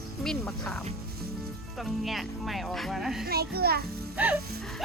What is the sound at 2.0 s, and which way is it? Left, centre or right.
Speech, centre.